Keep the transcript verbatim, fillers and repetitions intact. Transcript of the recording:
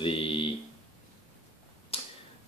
The